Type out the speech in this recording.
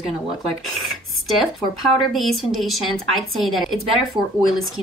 Gonna look like stiff. For powder-based foundations, I'd say that it's better for oily skin.